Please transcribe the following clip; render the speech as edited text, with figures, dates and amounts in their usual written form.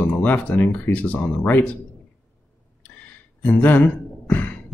On the left and increases on the right. And then